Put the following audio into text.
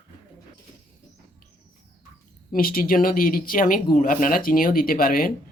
মিষ্টির জন্য দিয়ে দিচ্ছি আমি গুড়, আপনারা চিনিও দিতে পারবেন।